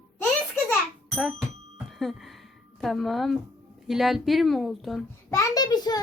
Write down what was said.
Deniz kızı. Ha. Tamam. Hilal bir mi oldun? Ben de bir söz.